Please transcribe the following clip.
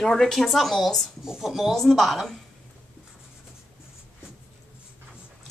In order to cancel out moles, we'll put moles in the bottom.